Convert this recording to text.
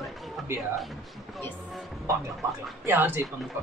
அப்படியா? எஸ். பார்க்கலாம் பார்க்கலாம் யார் ஜெயிப்பாங்க.